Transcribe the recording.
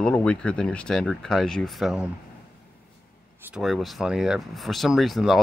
A little weaker than your standard kaiju film. Story was funny. For some reason, all